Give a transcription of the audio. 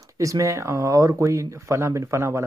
इसमें और कोई फ़लाँ बिन फ़लाँ वाला।